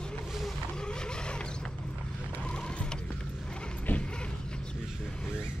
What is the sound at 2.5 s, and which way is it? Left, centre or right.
Mechanisms, left.